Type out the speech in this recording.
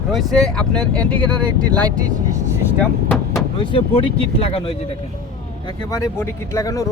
রয়েছে আপনার ইন্ডিকেটারের একটি লাইট সিস্টেম, রয়েছে বডি কিট লাগানো, এই যে দেখেন একেবারে বডি কিট লাগানো।